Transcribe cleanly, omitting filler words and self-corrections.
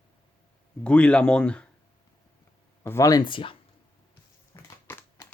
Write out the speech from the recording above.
Guillamon, Valencia.